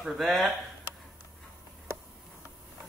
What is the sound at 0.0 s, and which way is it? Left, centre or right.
Speech, centre.